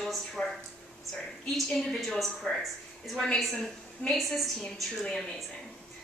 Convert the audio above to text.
Each individual's quirks is what makes this team truly amazing.